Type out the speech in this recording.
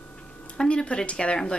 I'm gonna put it together. I'm going